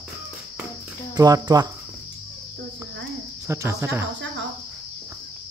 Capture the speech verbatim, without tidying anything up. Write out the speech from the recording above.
Chua chua. Sát trả sát trả.